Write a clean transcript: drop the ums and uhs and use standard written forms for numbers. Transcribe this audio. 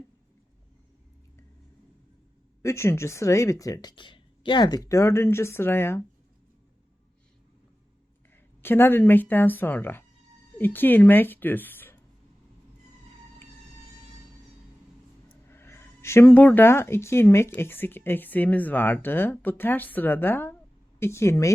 Üçüncü sırayı bitirdik. Geldik dördüncü sıraya. Kenar ilmekten sonra 2 ilmek düz. Şimdi burada 2 ilmek eksiğimiz vardı. Bu ters sırada 2 ilmeği